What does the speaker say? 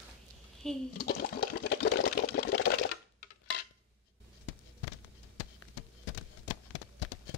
Hey.